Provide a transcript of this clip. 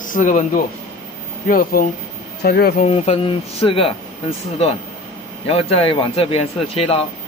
四个温度，热风，它热风分四个，分四段，然后再往这边是切刀。